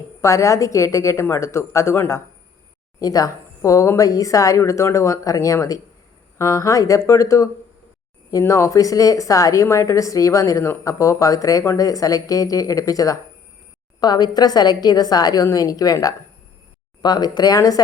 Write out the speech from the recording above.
പരാതി കേട്ട് കേട്ട് മടുത്തു, അതുകൊണ്ടാ. ഇതാ പോകുമ്പോൾ ഈ സാരി ഉടുത്തോണ്ട് ഇറങ്ങിയാൽ മതി. ആഹാ, ഇതെപ്പോൾ എടുത്തു? ഇന്ന് ഓഫീസിൽ സാരിയുമായിട്ടൊരു സ്ത്രീ വന്നിരുന്നു. അപ്പോൾ പവിത്രയെ കൊണ്ട് സെലക്ട് ചെയ്തിട്ട് എടുപ്പിച്ചതാ. പവിത്ര സെലക്ട് ചെയ്ത സാരി ഒന്നും എനിക്ക് വേണ്ട. പവിത്രയാണ്.